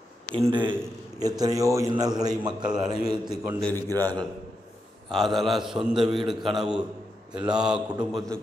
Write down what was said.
இன்று எத்தனையோ இன்னல்களை மக்கள் அனுபவித்து கொண்டிருக்கிறார்கள். ஆதலால் சொந்த வீடு கனவு எல்லா குடும்பத்துக்கும்.